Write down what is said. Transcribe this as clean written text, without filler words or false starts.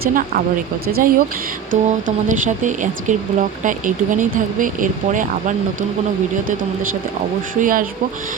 না, আবার এ করছে। যাই হোক, তো তোমাদের সাথে আজকের ব্লগটা এইটুখানিই থাকবে। এরপরে আবার নতুন কোনো ভিডিওতে তোমাদের সাথে অবশ্যই আসবো।